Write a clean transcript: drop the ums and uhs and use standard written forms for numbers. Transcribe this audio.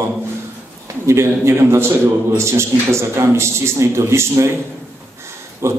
Nie wiem dlaczego w ogóle z ciężkimi plecakami z Cisnej do Lisznej, bo